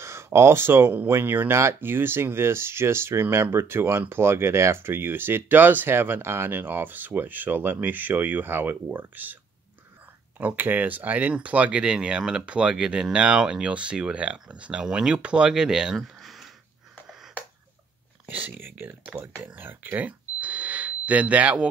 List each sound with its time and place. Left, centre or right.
0.0 s speech: right
10.4 s speech: right; by 16.4 s centre
18.2 s speech: right